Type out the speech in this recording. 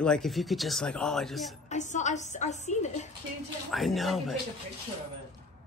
Like if you could just like, oh, I just. Yeah, I seen it. I know, but take a picture of it.